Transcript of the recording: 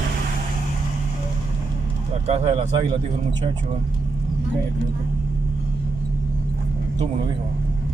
La casa de las águilas, dijo el muchacho. El túmulo, dijo.